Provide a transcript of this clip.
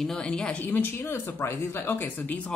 And yeah, even Shino is surprised. He's like, okay, so these